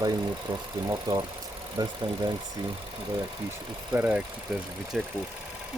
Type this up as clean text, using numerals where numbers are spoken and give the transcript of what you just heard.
Fajny, prosty motor, bez tendencji do jakichś usterek czy też wycieków.